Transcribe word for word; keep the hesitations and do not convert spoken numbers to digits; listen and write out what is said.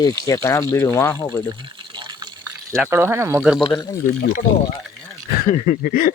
છે ઘણા બીડું વાં હો પડ્યું. લાકડો હે ને, મગર બગર ને જોજો.